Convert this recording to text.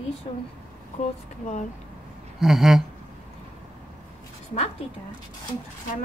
Die ist schon groß geworden. Mhm. Was macht die da? Und